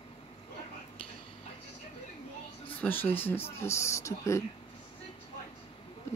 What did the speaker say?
Especially since this stupid.